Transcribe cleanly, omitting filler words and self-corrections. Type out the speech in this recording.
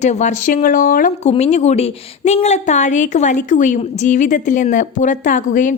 വർഷങ്ങളോളം കുമിഞ്ഞുകൂടി നിങ്ങളെ താഴേക്ക് വലിക്കുകയും ജീവിതത്തിൽ നിന്ന് പുറത്താക്കുകയും.